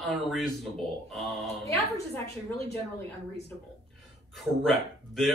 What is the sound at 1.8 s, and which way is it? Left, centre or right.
Speech, left.